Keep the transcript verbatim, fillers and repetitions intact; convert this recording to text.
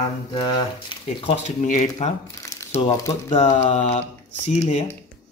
And uh, it costed me eight pounds. So I've got the seal here.